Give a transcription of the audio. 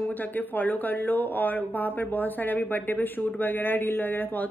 जाके फॉलो कर लो। और वहाँ पर बहुत सारे अभी बर्थडे पे शूट वगैरह, रील वगैरह बहुत।